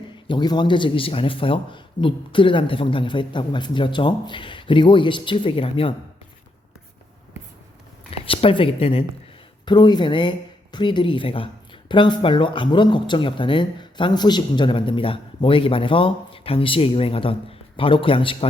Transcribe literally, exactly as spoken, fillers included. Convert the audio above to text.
여기서 황제 즉위식 안 했어요. 노트르담 대성당에서 했다고 말씀드렸죠. 그리고 이게 십칠 세기라면 십팔 세기 때는 프로이센의 프리드리히 이 세가 프랑스 말로 아무런 걱정이 없다는 쌍수시 궁전을 만듭니다. 뭐에 기반해서? 당시에 유행하던 바로크 양식과.